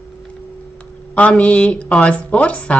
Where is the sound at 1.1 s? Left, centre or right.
Centre.